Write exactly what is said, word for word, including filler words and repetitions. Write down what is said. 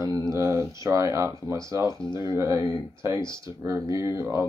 And uh, try it out for myself and do a taste review of.